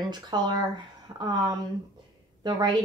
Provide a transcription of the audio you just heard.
Color. The writing.